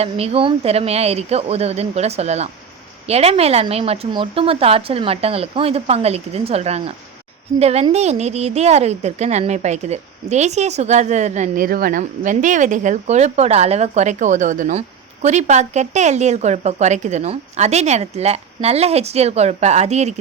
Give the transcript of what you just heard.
மிகவும் திறமையாக எரிக்க உதவுதுன்னு கூட சொல்லலாம். எடை மேலாண்மை மற்றும் ஒட்டுமொத்த ஆற்றல் மட்டங்களுக்கும் இது பங்களிக்குதுன்னு சொல்கிறாங்க. இந்த வெந்தய நீர் இதய ஆரோக்கியத்திற்கு நன்மை பயக்குது. தேசிய சுகாதார நிறுவனம் வெந்தய விதைகள் கொழுப்போட அளவை குறைக்க உதவுதுனும், குறிப்பாக கெட்ட LDL கொழுப்பை குறைக்குதுனும், அதே நேரத்தில் நல்ல HDL கொழுப்பை அதிகரிக்குது.